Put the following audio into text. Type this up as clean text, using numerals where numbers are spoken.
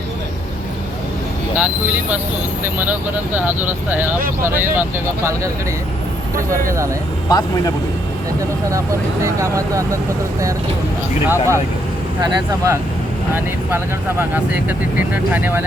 काकविलीपासून ते मनोरपर्यंत हा जो रस्ता आहे, हा सर्वे बांधतोय का पालघरकडे वर्ग झाला आहे. 5 महिन्यापूर्वी. त्याच्यानुसार आपण इथे कामाचं अंदाजपत्रक तयार करून हा भाग, ठाण्याचा भाग आणि पालघरचा भाग असं एकत्रित टेंडर ठाणेवाल्या.